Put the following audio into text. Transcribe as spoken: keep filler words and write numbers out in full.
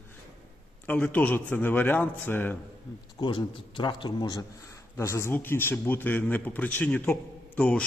Але теж це не варіант, це кожен тут трактор може навіть звук інший бути не по причині того,